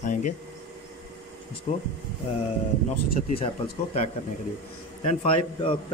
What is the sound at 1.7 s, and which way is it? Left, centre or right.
Speech, left.